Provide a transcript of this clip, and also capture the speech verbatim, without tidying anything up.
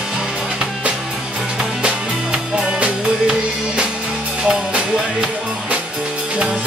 All the way, all the way.